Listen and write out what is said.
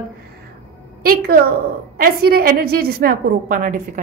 एक ऐसी एनर्जी है जिसमें आपको रोक पाना डिफिकल्ट।